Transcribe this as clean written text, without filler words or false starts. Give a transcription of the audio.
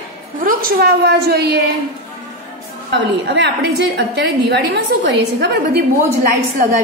વૃક્ષ વાવવા જોઈએ. હવે આપણે જે અત્યારે દિવાળીમાં શું કરીએ છીએ ખબર? બધી બહુ જ લાઇટ્સ લગાવી.